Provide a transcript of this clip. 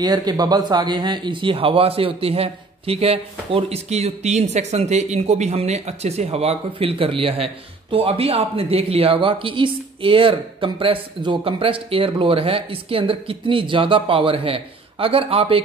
Air के bubbles आ गए हैं, इसी हवा से होती है, ठीक है। और इसकी जो 3 सेक्शन थे इनको भी हमने अच्छे से हवा को फिल कर लिया है। तो अभी आपने देख लिया होगा कि इस एयर कंप्रेस जो compressed air blower है इसके अंदर कितनी ज़्यादा पावर है। अगर आप एक